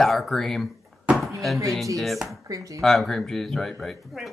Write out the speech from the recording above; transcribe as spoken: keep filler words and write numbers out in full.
Sour cream and bean cheese. Dip. Cream cheese. Oh, cream cheese, right, right.